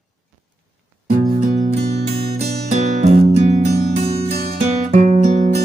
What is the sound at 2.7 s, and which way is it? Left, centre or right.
Music, right.